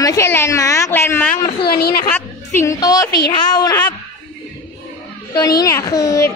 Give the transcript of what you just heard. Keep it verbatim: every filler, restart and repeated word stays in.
ไม่ใช่แลนด์มาร์คแลนด์มาร์คมันคืออันนี้นะครับ สิงโตสีเทานะครับ ตัวนี้เนี่ยคือ